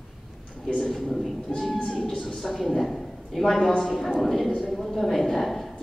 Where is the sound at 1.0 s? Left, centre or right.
Centre.